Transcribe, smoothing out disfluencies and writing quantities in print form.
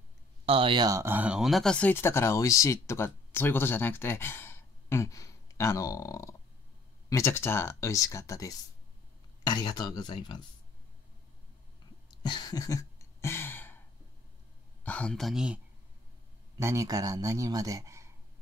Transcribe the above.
あ、いや、お腹空いてたから美味しいとか、そういうことじゃなくて、うん、めちゃくちゃ美味しかったです。ありがとうございます。本当に、何から何まで。